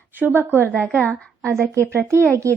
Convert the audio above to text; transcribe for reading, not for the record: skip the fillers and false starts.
ಶುಭ ಕೋರಿದಾಗ ಅದಕ್ಕೆ ಪ್ರತಿಯಾಗಿ.